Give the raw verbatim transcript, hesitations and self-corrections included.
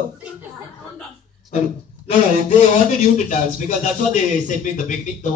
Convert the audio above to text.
No, no, they wanted you to dance because that's what they said me in the beginning. The